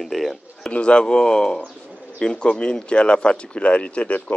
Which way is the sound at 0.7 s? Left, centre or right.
Centre.